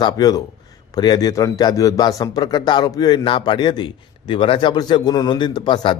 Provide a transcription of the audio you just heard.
આપ્યો હતો. ફરિયાદીએ 3-4 દિવસ બાદ સંપર્ક કરતા આરોપીઓએ ના પાડી હતી. તેથી વરાછા પોલીસે ગુનો નોંધીને તપાસ હાથ.